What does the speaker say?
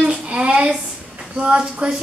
S plus question.